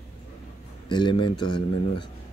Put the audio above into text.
Elementos del menú.